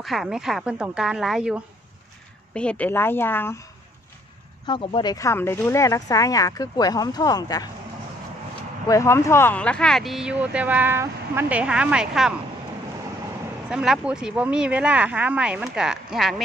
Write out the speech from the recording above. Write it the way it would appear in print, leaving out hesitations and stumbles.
ค้าแม่ค้าเพิ่นต้องการหลายอยู่ ไปเฮ็ดได้หลายอย่าง เฮาก็บ่ได้ค้ำได้ดูแลรักษายากคือกล้วยหอมทองจ้ะ กล้วยหอมทองราคาดีอยู่ แต่ว่ามันได้หาไม้ค้ำ สำหรับผู้ที่บ่มีเวลาหาไม้มันก็ยากแหน่